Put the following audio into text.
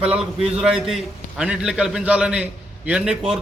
పిల్లలకు ఫీజు రాయితీ అన్నింటినీ కల్పించాలని ఇవన్నీ కోరుతూ.